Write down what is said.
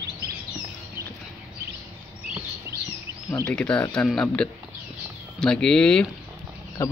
Nanti kita akan update lagi.